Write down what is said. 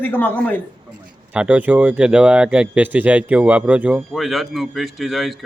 કમાઈને. છાંટો છો કે દવા કે પેસ્ટિસાઇડ કે એવું વાપરો છો? કોઈ જાતનું પેસ્ટિસાઇડ.